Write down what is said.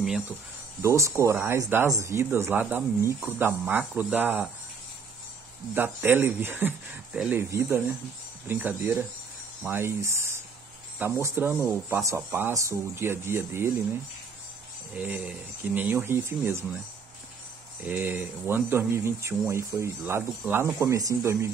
Dos corais, das vidas lá, da micro, da macro, da televida, né? Brincadeira, mas tá mostrando o passo a passo, o dia a dia dele, né? É, que nem o Riff mesmo, né? O ano de 2021 aí foi lá no comecinho de 2021.